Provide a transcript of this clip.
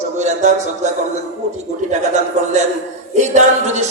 করে দান সদকা করলেন, কোটি কোটি টাকা দান করলেন। এই দান যদি